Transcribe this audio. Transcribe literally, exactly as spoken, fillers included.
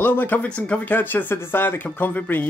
Hello, my convicts and convicats. Yes, I decided to come convict bring.